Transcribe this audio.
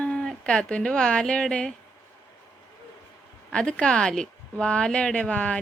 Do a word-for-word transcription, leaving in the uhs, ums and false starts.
കാത്തുവിന്റെ വാലെവിടെ? അത് കാല്. വാലെവിടെ? വാല്.